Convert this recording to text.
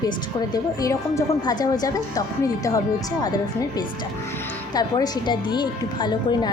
Paste করে দেবো। এরকম যখন ভাজা হয়ে যাবে তখনই দিতে হবে হচ্ছে আদা রসুনের পেস্টটা। তারপরে সেটা দিয়ে একটু ভালো করে।